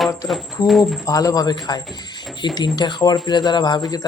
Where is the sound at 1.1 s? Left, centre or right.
Left.